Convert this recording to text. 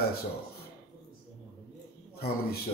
Ass off. Comedy show.